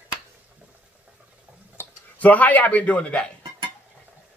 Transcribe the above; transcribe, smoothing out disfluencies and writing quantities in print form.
So how y'all been doing today?